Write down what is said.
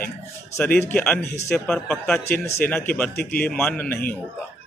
शरीर के अन्य हिस्से पर पक्का चिन्ह सेना की भर्ती के लिए मान्य नहीं होगा।